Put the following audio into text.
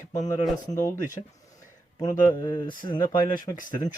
Ekipmanlar arasında olduğu için bunu da sizinle paylaşmak istedim.